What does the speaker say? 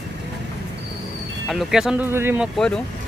আৰু লোকেশ্যনটো যদি মই কৈ দিওঁ।